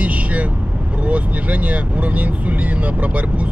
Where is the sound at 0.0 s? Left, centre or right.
Right.